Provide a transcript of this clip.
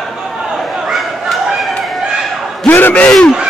Get him, E!